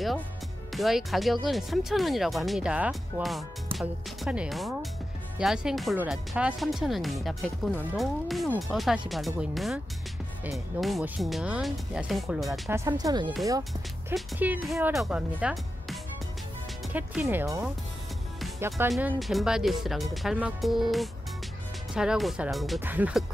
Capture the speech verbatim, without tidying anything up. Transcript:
이 아이 가격은 삼천 원이라고 합니다. 와, 가격 착하네요. 야생 콜로라타 삼천 원입니다. 백분원 너무너무 뻐사시 바르고 있는, 예, 너무 멋있는 야생 콜로라타 삼천 원이고요. 캡틴 헤어라고 합니다. 캡틴 헤어. 약간은 덴바디스랑도 닮았고 자라고사랑도 닮았고.